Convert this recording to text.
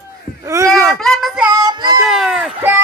Seplem, seplem.